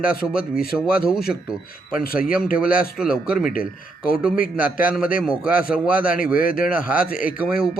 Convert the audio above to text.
सोबत विसंवाद होऊ शकतो, पण संयम ठेवल्यास तो लवकर मिटेल. कौटुंबिक नात्यांमध्ये मोकळा संवाद आणि वेळ देणं हाच एकमेव उपाय.